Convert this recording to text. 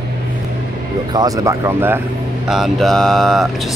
We've got cars in the background there, and just